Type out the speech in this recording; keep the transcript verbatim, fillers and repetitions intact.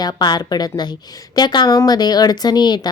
पार पडत नाही, त्या कामामध्ये अडचणी येतात.